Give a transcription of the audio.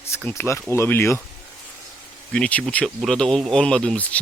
Sıkıntılar olabiliyor. Gün içi burada olmadığımız için.